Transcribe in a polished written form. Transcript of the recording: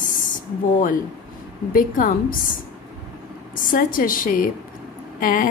Wall becomes such a shape as.